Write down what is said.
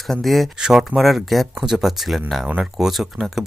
দিয়ে শট মারার গ্যাপ খুঁজে পাচ্ছিলেন না। ওনার কোচ ওনাকে।